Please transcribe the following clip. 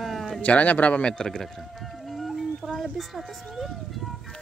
Jaraknya berapa meter kira-kira? Kurang lebih 100 mungkin.